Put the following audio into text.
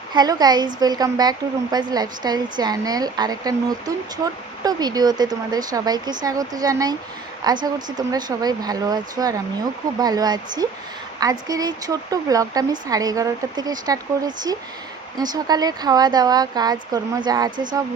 Hello guys, welcome back to Rumpa's lifestyle channel. আর একটা নতুন ছোট্ট ভিডিওতে তোমাদের সবাইকে স্বাগত জানাই। আশা করছি তোমরা সবাই ভালো আছো আর আমিও খুব ভালো আছি। আজকের এই ছোট্ট ব্লগটা আমি 11:30 থেকে স্টার্ট করেছি। সকালে খাওয়া দাওয়া, কাজকর্ম যা আছে সব।